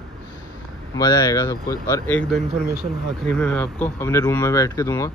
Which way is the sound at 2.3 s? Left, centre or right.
Right.